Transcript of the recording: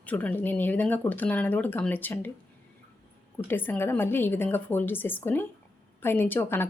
చూడండి నేను ఏ విధంగా కుడుతున్నాను అనేది కూడా గమనించండి. కుట్టేసాం కదా, మళ్ళీ ఈ విధంగా ఫోల్డ్ చేసేసుకొని పైనుంచి ఒక.